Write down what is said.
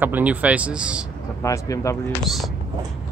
Couple of new faces, got nice BMWs.